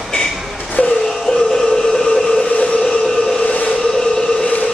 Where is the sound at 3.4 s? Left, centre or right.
Left.